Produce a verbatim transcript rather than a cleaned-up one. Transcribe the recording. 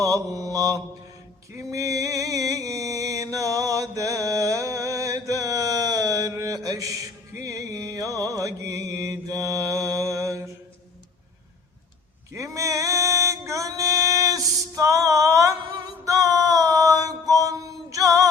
Allah. Kimi inat eder eşkıya gider. Kimi Gülistan'da gonca.